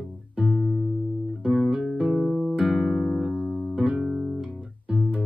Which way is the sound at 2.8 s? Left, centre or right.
Right.